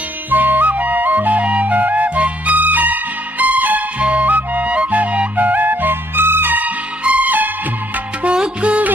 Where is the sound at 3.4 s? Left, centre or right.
Right.